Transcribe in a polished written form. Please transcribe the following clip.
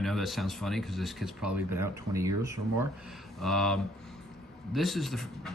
I know that sounds funny because this kit's probably been out 20 years or more. This is the